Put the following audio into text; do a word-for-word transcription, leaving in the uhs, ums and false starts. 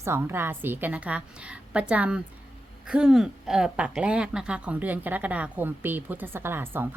สอง ราศีกันนะคะ ประจำ ครึ่งปักแรกนะคะของเดือนกรกฎาคมปีพุทธศักราช